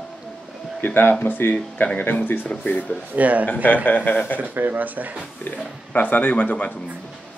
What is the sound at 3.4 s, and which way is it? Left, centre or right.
Speech, left.